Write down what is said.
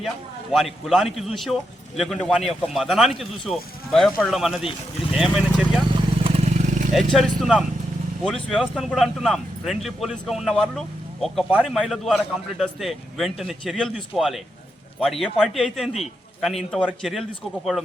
వాని కులానికి చూసో లేకుంటే వాని యొక్క మదనానికి చూసో భయపడడం అన్నది ఇది హేయమైన చర్య. హెచ్చరిస్తున్నాం, పోలీస్ వ్యవస్థను కూడా అంటున్నాం, ఫ్రెండ్లీ పోలీస్గా ఉన్న వాళ్ళు ఒక్కపారి మహిళ ద్వారా కంప్లైంట్ వస్తే వెంటనే చర్యలు తీసుకోవాలి. వాడు ఏ పార్టీ అయితేంది, కానీ ఇంతవరకు చర్యలు తీసుకోకపోవడం.